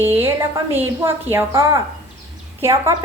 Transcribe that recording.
แล้วก็มีพวกเขียวก็